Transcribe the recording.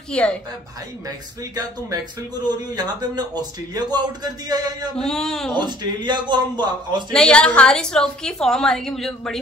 किया है। भाई मैक्सवेल, क्या तुम मैक्सवेल को रो रही हो? यहाँ पे हमने ऑस्ट्रेलिया को आउट कर दिया यार, यहाँ पे ऑस्ट्रेलिया को हम नहीं यार, हारिस रऊफ की फॉर्म आने की मुझे बड़ी।